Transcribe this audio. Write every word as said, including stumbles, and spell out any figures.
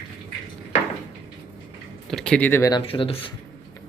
Dur, kediye de verem şurada, dur.